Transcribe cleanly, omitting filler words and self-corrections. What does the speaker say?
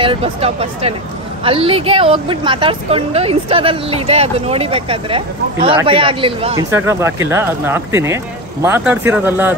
2 bus stop ಅಷ್ಟೇನೆ. ಅಲ್ಲಿಗೆ ಹೋಗ್ಬಿಟ್ಟು ಮಾತಾಡ್ಸ್ಕೊಂಡು ಇನ್ಸ್ಟಾದಲ್ಲಿ ಇದೆ ಅದು ನೋಡಿ ಬೇಕಾದ್ರೆ. ಅವಾಗ ಭಯ ಆಗ್ಲಿಲ್ವಾ? ಇನ್ಸ್ಟಾಗ್ರಾಮ್ ಹಾಕಿಲ್ಲ, ಅದನ್ನ ಹಾಕ್ತೀನಿ. ಮಾತಾಡ್ಸಿರೋದಲ್ಲ.